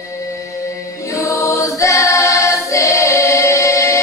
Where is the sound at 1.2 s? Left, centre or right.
Left.